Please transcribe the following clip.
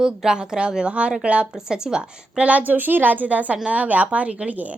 ಗ್ರಾಹಕರ ವ್ಯವಹಾರಗಳ ಸಚಿವ ಪ್ರಹ್ಲಾದ್ ಜೋಶಿ ರಾಜ್ಯದ ಸಣ್ಣ ವ್ಯಾಪಾರಿಗಳಿಗೆ.